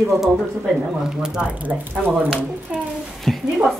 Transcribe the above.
呢個放都出俾人我拉嚟，等我開門。呢個。